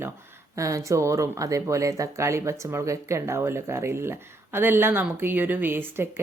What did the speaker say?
ചോറും അതേപോലെ തക്കാളി പച്ചമുളകൊക്കെ ഉണ്ടാവുമല്ലോ കറിയിലുള്ള, അതെല്ലാം നമുക്ക് ഈ ഒരു വേസ്റ്റൊക്കെ.